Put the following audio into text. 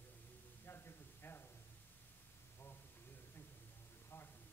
We've got different cattle in the bulk of the year thinking about or talking.